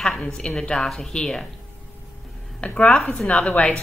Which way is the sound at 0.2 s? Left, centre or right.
Centre.